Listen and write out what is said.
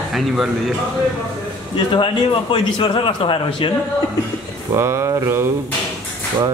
खानी बल्ल यो। यस्तो खाने अब 35 वर्ष कस्तो खाएर बसियो होइन? परौ।